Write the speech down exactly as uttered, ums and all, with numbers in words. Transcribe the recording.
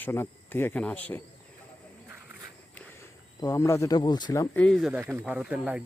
দর্শনার্থী এখানে আসে। তো আমরা যেটা বলছিলাম, এই যে দেখেন ভারতের লাইট।